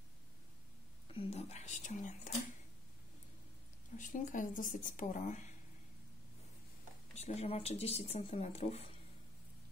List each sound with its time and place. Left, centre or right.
1.1 s speech: left
4.0 s speech: left
7.2 s speech: left